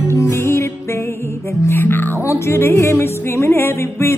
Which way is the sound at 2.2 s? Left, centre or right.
Left.